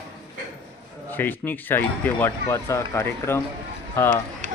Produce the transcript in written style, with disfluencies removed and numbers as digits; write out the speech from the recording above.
शैक्षणिक साहित्य वाटपाचा कार्यक्रम हा.